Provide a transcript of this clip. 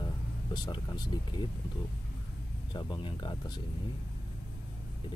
Besarkan sedikit untuk cabang yang ke atas ini. Jadi